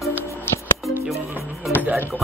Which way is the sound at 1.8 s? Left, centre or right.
Right.